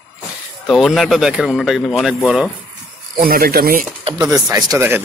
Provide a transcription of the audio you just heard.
তো ওড়নাটা দেখেন, ওড়নাটা কিন্তু অনেক বড়। ওড়নাটা একটু আমি আপনাদের সাইজটা দেখাই।